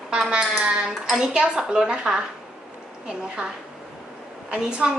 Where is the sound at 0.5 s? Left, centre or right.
Centre.